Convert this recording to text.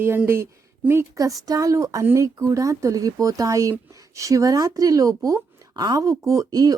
చేయండి. మీ కష్టాలు అన్నీ కూడా తొలగిపోతాయి. శివరాత్రిలోపు ఆవుకు ఈ